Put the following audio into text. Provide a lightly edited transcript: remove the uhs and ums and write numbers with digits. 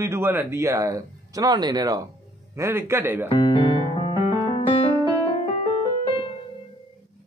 3 2 1နဲ့တီးရတာကျွန်တော်အနေနဲ့တော့နည်းနည်းကတ်တယ်ဗျ။